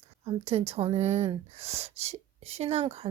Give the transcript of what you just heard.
아무튼 저는 신한.